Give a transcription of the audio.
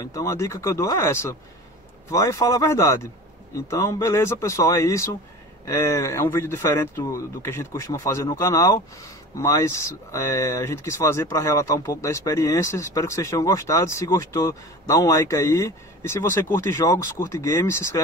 Então a dica que eu dou é essa: vai e fala a verdade. Então beleza, pessoal, é isso. É um vídeo diferente do que a gente costuma fazer no canal, mas a gente quis fazer para relatar um pouco da experiência. Espero que vocês tenham gostado. Se gostou, dá um like aí. E se você curte jogos, curte games, se inscreve.